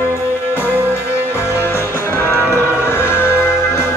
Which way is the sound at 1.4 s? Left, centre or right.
Left.